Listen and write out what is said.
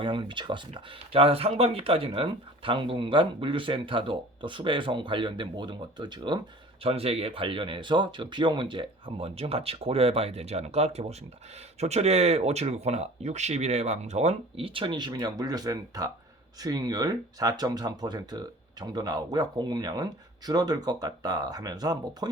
영향을 미칠 것 같습니다. 자, 상반기까지는 당분간 물류센터도 또 수배송 관련된 모든 것도 지금 전 세계 관련해서 지금 비용 문제 한번 좀 같이 고려해 봐야 되지 않을까 이렇게 보습니다. 조철희의 579 코너 60일의 방송은 2022년 물류센터 수익률 4.3% 정도 나오고요. 공급량은 줄어들 것 같다 하면서 한번 포인트.